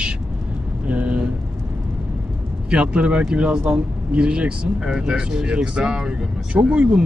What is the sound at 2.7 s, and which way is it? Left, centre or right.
Speech, right.